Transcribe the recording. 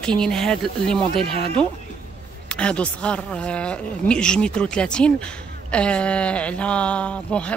كاينين هاد les modèles هادو صغار، 2 متر و30 على bon.